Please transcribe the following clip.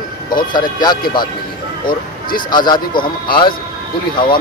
बहुत सारे त्याग के बाद मिली है और जिस आज़ादी को हम आज खुली हवा।